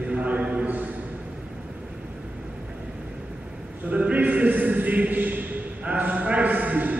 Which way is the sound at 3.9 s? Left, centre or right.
Right.